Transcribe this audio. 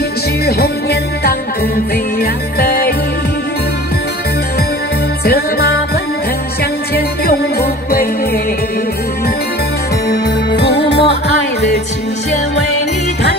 是鸿雁当空飞呀飞，策马奔腾向前永不回。抚摸爱的琴弦，为你弹。